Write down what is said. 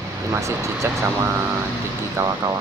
Ini masih dicek sama Diki Kawa-Kawa.